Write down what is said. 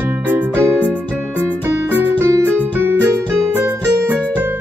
(no speech)